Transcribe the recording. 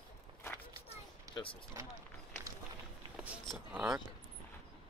Сейчас я сниму. Так.